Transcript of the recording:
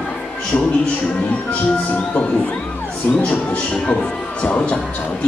熊狸属于肢形动物，行走的时候脚掌着地。